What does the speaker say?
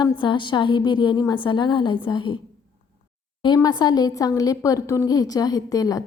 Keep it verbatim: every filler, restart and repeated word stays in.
चमचा शाही बिर्याणी मसाला घालायचा आहे. हे मसाले चांगले परतून घ्यायचे आहेत तेलात.